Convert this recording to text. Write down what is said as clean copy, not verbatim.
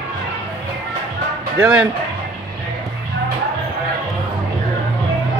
Dylan.